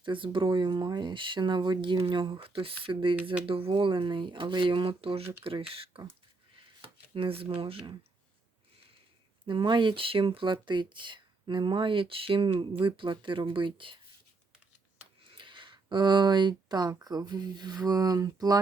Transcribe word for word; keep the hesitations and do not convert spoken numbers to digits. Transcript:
Зброю має. Ще на воді в нього хтось сидить задоволений, але йому теж кришка. Не зможе. Немає чим платити, немає чим виплати робити. Е, так, в, в плані.